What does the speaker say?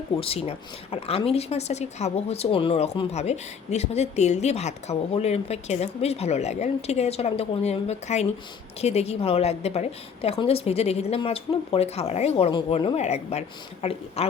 করছি না। আর আমি ইলিশ মাছটা আজকে খাবো হচ্ছে অন্যরকমভাবে, ইলিশ মাছের তেল দিয়ে ভাত খাবো বলে এরমভাবে খেয়ে দেখো বেশ ভালো লাগে। আমি ঠিক আছে চলো, আমি তো কোনোদিন এরমভাবে খাইনি, খেয়ে দেখি ভালো লাগতে পারে। তো এখন জাস্ট ভেজে রেখে দিলাম মাছগুলো, পরে খাওয়ার আগে গরম করে নেবো আর একবার। আর আর।